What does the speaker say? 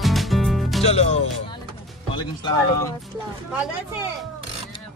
চলো। ওয়ালাইকুম আসসালাম। ভালো আছে।